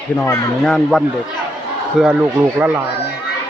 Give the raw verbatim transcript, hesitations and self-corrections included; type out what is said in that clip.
พี่น้องมื้อนี้งานวันเด็ก เพื่อลูกๆและหลาน